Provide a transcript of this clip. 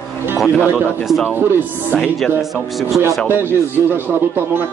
Coordenador da atenção da Rede de Atenção Psicossocial do município. Jesus, acho que ela botou a mão na